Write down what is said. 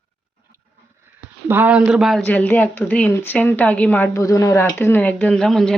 ಭಾಳ ಅಂದ್ರೆ ಭಾಳ ಜಲ್ದಿ ಆಗ್ತದೆ ರೀ, ಇನ್ಸ್ಟೆಂಟಾಗಿ ಮಾಡ್ಬೋದು. ನಾವು ರಾತ್ರಿ ನೆನೆಗ್ದಂದ್ರೆ ಮುಂಜಾನೆ.